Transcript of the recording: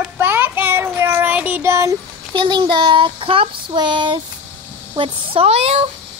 Back and we're already done filling the cups with soil.